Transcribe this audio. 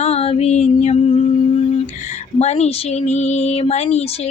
నావీన్యం. మనిషిని మనిషి.